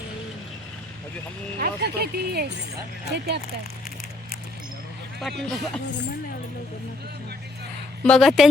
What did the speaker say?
आपका खेती है, खेती आपका. पाटील बाबा. बघा.